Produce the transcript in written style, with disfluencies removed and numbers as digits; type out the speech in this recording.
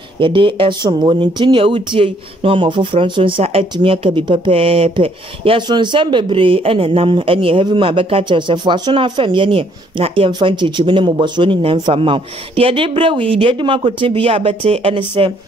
Yɛde ɛsom wɔ ne nti nea wotie yi na wama ɔfoforɔ nso nsa atumi aka bi pɛpɛɛpɛ. Yɛso nsɛm bebree ɛna nam ɛne Heavy Man bɛka kyerɛ sɛ foaso no afam yɛneɛ na yɛmfa nkyerɛkyerɛmu ne mmobɔsoɔ ne nyinaa mfa mma wo. Deɛ yɛde brɛ wo yi, deɛ ɛdi mu akoten bi yɛ a bɛte ɛne sɛ.